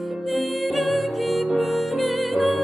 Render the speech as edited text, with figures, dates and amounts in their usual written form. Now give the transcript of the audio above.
일은 기쁨의.